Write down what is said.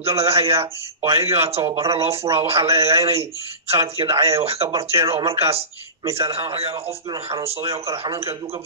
Laga hayaa oo ayagii baa tababaro loo furaa. Waxaa la eegaa inay khaladkii dhacay ay wax ka barteen, oo markaas mithaal ahaan waxa laga yaabaa qofku inuu xanuunsaday oo kale, xanuunkii hadduu ka.